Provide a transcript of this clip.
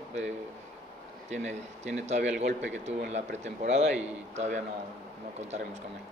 Tiene todavía el golpe que tuvo en la pretemporada y todavía no contaremos con él.